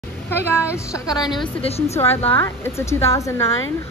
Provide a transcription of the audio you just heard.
Hey guys, check out our newest addition to our lot. It's a 2009